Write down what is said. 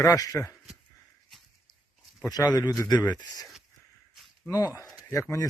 Краще почали люди дивитися. Ну, як мені